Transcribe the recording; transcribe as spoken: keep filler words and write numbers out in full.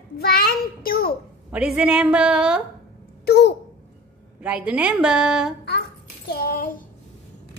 One, two. What is the number? Two. Write the number. Okay.